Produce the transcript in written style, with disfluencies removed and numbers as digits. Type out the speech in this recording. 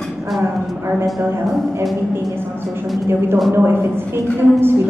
Our mental health. Everything is on social media. We don't know if it's fake news. We